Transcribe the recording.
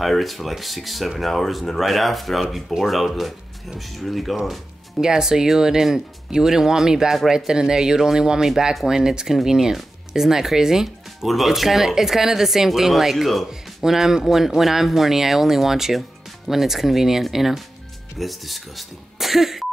Pirates for like 6-7 hours, and then right after I would be bored. I would be like, damn, she's really gone. Yeah, so you wouldn't want me back right then and there. You'd only want me back when it's convenient. Isn't that crazy? What about you, though? It's kind of the same thing. Like when I'm horny, I only want you when it's convenient, you know? That's disgusting.